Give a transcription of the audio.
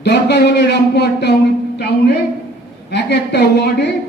দরকার হলে রামপুরহাট টাউনে এক একটা ওয়ার্ডে।